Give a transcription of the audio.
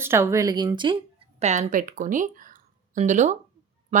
Stove వెలిగించి pan పెట్టుకొని అందులో.